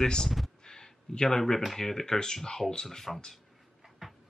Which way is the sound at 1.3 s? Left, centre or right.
Centre.